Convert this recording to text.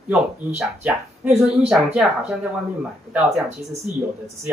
用音响架。那你说音响架好像在外面买不到，这样其实是有的，只是。